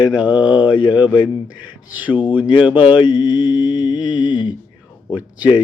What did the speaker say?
നായവൻ ശൂന്യമായി. ഒച്ച.